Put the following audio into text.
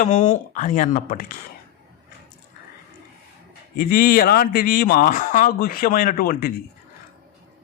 అని అన్నప్పటికీ ఇది ఎలాంటిది? మహాగుహ్యమైనటువంటిది.